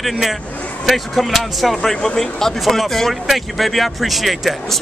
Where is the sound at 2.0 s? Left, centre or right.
Centre.